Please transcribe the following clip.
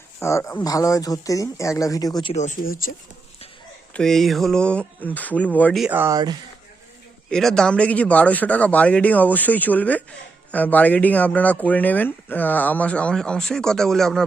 আর ভালোভাবে ধরতে দিন, একলা ভিডিও করছি, অসুবিধা হচ্ছে। তো এই হলো ফুল বডি। আর এটার দাম রেখেছি 1200 টাকা। বার্গেনিং অবশ্যই চলবে, বার্গেনিং আপনারা করে নেবেন। আমার সঙ্গে কথা বলে আপনারা।